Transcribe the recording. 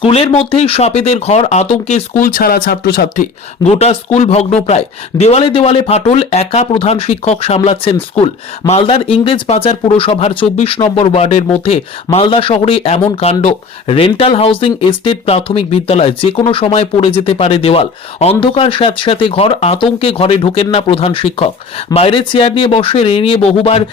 স্কুলের মধ্যেই সাপেদের ঘর, আতঙ্কে স্কুল ছাড়া ছাত্রছাত্রী। গোটা স্কুল ভগ্নপ্রায়, দেওয়ালে দেওয়ালে ফাটল, একা প্রধান শিক্ষক সামলাচ্ছেন স্কুল। মালদার ইংরেজ বাজার পুরসভার 24 নম্বর ওয়ার্ডের মধ্যে মালদা শহরে এমন কাণ্ড। Rental housing estate প্রাথমিক বিদ্যালয়, যে কোনো সময় পড়ে যেতে পারে দেওয়াল। অন্ধকার স্যাঁতস্যাঁতে ঘর, আতঙ্কে ঘরে ঢোকেন না প্রধান শিক্ষক। বাইরে চেয়ার নিয়ে বসে। এ নিয়ে বহুবার।